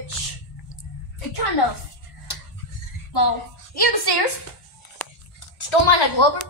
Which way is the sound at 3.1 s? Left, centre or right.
Left.